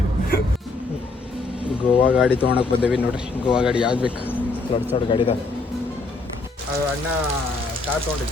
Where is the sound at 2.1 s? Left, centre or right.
Centre.